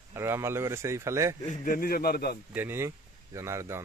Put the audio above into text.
আৰু আমাৰ লগত আছে এইফালে ডেনি জনাৰ্দন। ডেনি জনাৰ্দন।